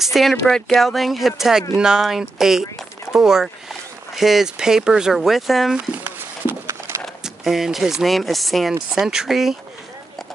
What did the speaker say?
Standardbred gelding, hip tag 984. His papers are with him, and his name is Sand Sentry.